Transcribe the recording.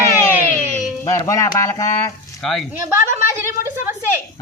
बर, बोला बालका. काय? बाबा, माझी लई मोठी समस्या आहे.